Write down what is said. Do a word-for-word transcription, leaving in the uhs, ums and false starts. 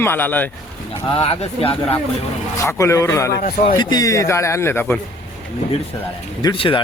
माल आलाय? हा, अगस्त्य आगर अकोल्यावरून. अकोल्यावरून आले. किती जाळ्या आणल्यात आपण? दीडशे झाल्या. दीडशे जाळ्या.